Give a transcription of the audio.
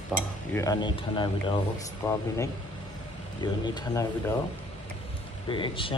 បាទ យើងអានេះខាងវីដេអូស្គាល់ពីនេះយើងនេះខាងវីដេអូ reaction.